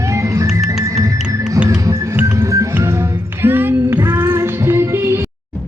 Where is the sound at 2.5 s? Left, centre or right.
Right.